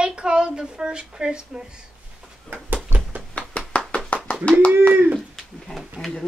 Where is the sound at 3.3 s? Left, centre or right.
Left.